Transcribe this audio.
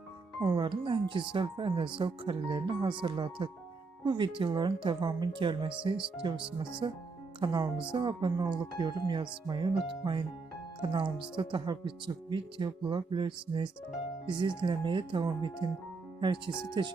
Onların en güzel ve en özel karelerini hazırladık. Bu videoların devamı gelmesini istiyorsanız kanalımıza abone olup yorum yazmayı unutmayın. Kanalımızda daha birçok video bulabilirsiniz. Bizi izlemeye devam edin. Herkese teşekkür.